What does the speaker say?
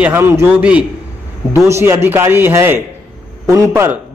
हम जो भी दोषी अधिकारी है उन पर।